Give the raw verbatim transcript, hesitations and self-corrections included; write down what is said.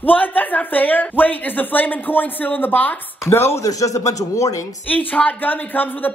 What? That's not fair. Wait, is the flaming coin still in the box? No, there's just a bunch of warnings. Each hot gummy comes with a